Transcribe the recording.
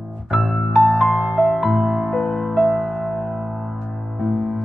(no speech)